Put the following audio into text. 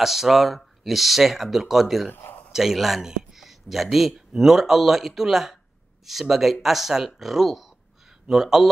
Asrar li Syekh Abdul Qadir Jailani. Jadi nur Allah itulah sebagai asal ruh. Nur Allah.